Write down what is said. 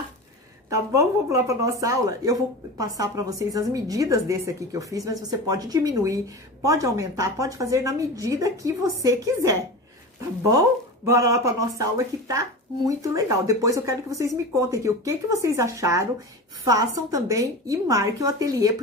Tá bom? Vamos lá para nossa aula? Eu vou passar para vocês as medidas desse aqui que eu fiz, mas você pode diminuir, pode aumentar, pode fazer na medida que você quiser, tá bom? Bora lá para nossa aula que tá muito legal. Depois eu quero que vocês me contem aqui o que que vocês acharam, façam também e marquem o ateliê.